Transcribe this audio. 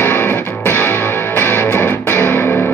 (no speech)